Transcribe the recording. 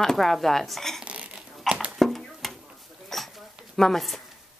Not grab that. Mamas.